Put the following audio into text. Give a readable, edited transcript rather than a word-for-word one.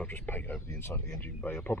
I'll just paint over the inside of the engine bay. I'll probably